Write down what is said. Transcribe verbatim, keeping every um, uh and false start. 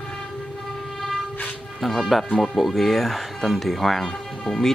Đang lắp đặt một bộ ghế Tần Thủy Hoàng gỗ mít.